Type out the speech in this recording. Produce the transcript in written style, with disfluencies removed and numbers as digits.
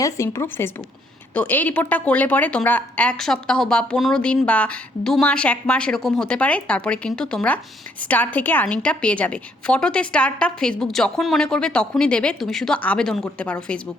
Improve Facebook. তো এই রিপোর্টটা করলে পরে তোমরা এক সপ্তাহ বা 15 দিন বা 2 মাস 1 মাস এরকম হতে পারে, তারপরে কিন্তু তোমরা স্টার থেকে আর্নিংটা পেয়ে যাবে। ফটোতে স্টারটা ফেসবুক যখন মনে করবে তখনই দেবে, তুমি শুধু আবেদন করতে পারো ফেসবুক।